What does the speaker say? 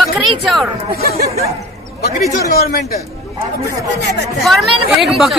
बकरी चोर। बकरी चोर गवर्नमेंट है। गवर्नमेंट। एक बकरी।